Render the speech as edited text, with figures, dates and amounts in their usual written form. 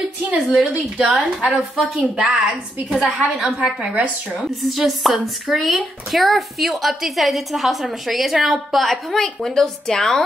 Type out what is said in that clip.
Routine is literally done out of fucking bags because I haven't unpacked my restroom. This is just sunscreen. Here are a few updates that I did to the house that I'm going to show you guys right now, but I put my windows down.